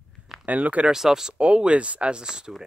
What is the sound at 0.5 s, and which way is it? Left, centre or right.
Speech, right.